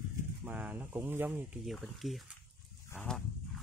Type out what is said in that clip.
Mà nó cũng giống như cây dừa bên kia. Đó.